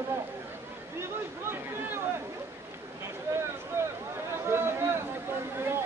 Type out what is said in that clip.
Virus breveté, ouais.